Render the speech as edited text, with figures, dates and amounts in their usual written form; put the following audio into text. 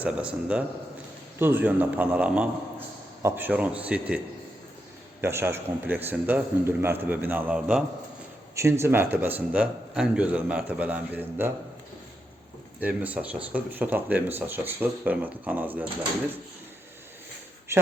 Qəsəbəsində, duz yönünə panorama, Abşeron City yaşayış kompleksində, hündür mərtəbə binalarda, ikinci mərtəbəsində, ən gözəl mərtəbələrin birində evimiz satışa çıxıb, 3 otaqlı evimiz satışa çıxıb, hörmətli kanal izləyicilərimiz.